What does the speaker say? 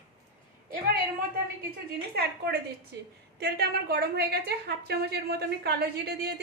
এবার এর মধ্যে আমি কিছু জিনিস অ্যাড করে দিচ্ছি। তেলটা আমার গরম হয়ে গেছে, হাফ চামচের মতো আমি কালো জিরে দিয়ে।